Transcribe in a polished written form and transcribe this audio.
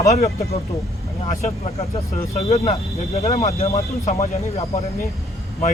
आभार व्यक्त करतो आणि अशाच प्रकारच्या सहसंवेदना वेगवेगळ्या माध्यमातून समाजाने, व्यापाऱ्यांनी.